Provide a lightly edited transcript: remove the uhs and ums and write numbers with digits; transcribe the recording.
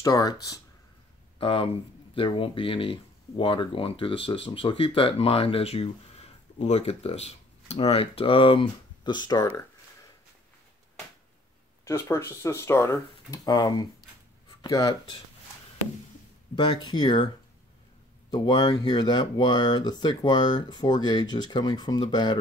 Starts, there won't be any water going through the system. So keep that in mind as you look at this. All right, the starter. Just purchased this starter. Got back here, the wiring here, that wire, the thick wire, 4 gauge, is coming from the battery.